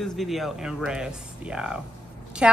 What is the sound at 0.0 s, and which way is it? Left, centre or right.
A woman's voice, centre.